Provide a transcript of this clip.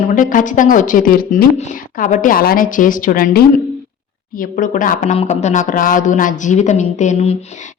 అనుకుంటే ఖచ్చితంగా వచ్చే తీరుతుంది. కాబట్టి అలానే చేసి చూడండి. ఎప్పుడు కూడా అపనమ్మకంతో నాకు రాదు, నా జీవితం ఇంతేను,